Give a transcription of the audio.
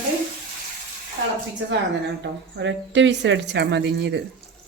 തിളപ്പിച്ച സാധനം കേട്ടോ. ഒരൊറ്റ വിസിലടിച്ചാൽ മതി ഇനി ഇത്.